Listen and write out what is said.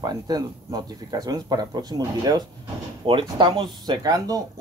Campanita de notificaciones para próximos videos. Ahorita estamos secando.